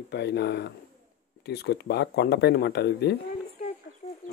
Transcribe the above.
పైన తీసుకొచ్చి బాగా కొండపైన అన్నమాట ఇది.